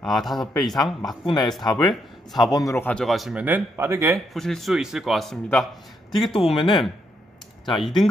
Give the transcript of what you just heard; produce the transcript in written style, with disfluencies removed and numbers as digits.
아, 5배 이상 맞구나 해서 답을 4번으로 가져가시면은 빠르게 푸실 수 있을 것 같습니다. 디귿도 보면은 자, 2등급.